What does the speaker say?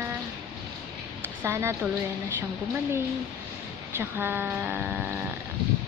Sana tuluyan na siyang gumaling. Tsaka,